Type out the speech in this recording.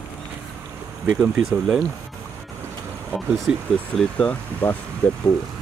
Vacant piece of land opposite the Seletar bus depot.